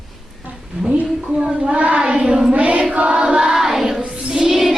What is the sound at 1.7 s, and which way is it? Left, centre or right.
Choir, right.